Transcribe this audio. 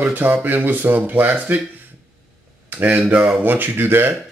The top end with some plastic, and once you do that,